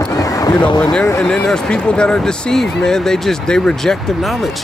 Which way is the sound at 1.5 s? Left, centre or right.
Centre.